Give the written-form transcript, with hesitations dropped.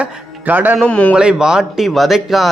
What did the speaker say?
கடனும் உங்களை வாட்டி வதைக்காது.